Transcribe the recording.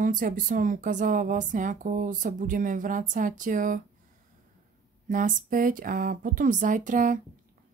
Aby som vám ukázala vlastne, ako sa budeme vracať naspäť a potom zajtra.